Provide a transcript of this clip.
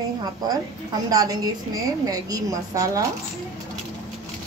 यहाँ पर हम डालेंगे इसमें मैगी मसाला।